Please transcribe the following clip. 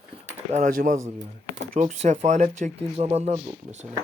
Ben acımazdım yani. Çok sefalet çektiğim zamanlar da oldu mesela.